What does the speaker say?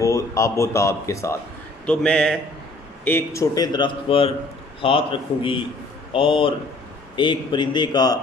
आबो ताब के साथ। तो मैं एक छोटे दरख्त पर हाथ रखूँगी और एक परिंदे का।